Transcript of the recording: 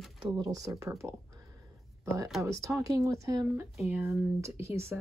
The little Sir Purple. But I was talking with him and he said